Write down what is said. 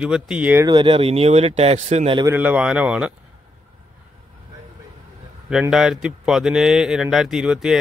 27 വരെ renewal tax നിലവിലുള്ള വാഹനമാണ്. 2017 2020.